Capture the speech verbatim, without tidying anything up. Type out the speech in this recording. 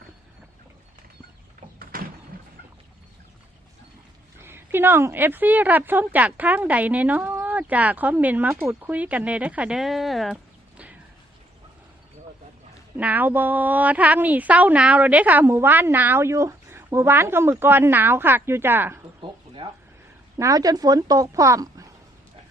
พี่น้อง FC รับชมจากทางใดในเนาะจากคอมเมนต์มาพูดคุยกันเลยเด้อค่ะเด้อ หนาวบอทางนี้เศร้าหนาวเลยเด้อค่ะหมู่บ้านหนาวอยู่หมู่บ้านก็มือก่อนหนาวคักอยู่จ้ะ ฝนตกหมดแล้ว หนาวจนฝนตกพร้อม